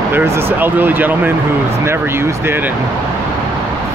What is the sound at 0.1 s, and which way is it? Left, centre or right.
Speech, right.